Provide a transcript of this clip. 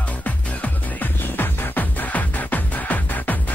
(no speech)